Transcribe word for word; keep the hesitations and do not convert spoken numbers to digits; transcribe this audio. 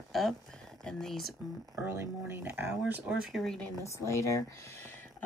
up in these early morning hours, or if you're reading this later.